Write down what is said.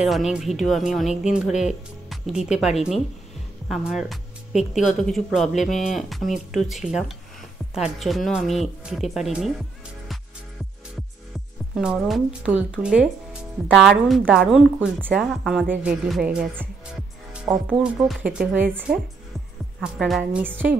অনেক ভিডিও আমি অনেক দিন ধরে দিতে পারিনি, আমার ব্যক্তিগত কিছু প্রবলেমে আমি একটু ছিলাম, তার জন্য আমি দিতে পারিনি। নরম তুলতুলে দারুণ দারুণ কুলচা আমাদের রেডি হয়ে গেছে, অপূর্ব খেতে হয়েছে। আপনারা নিশ্চয়ই।